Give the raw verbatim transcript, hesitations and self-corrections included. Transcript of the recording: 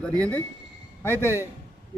జరిగింది. అయితే.